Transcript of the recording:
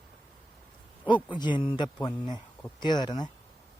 ഓ എന്റെ പൊന്നെ, കൊത്തിയതായിരുന്നേ.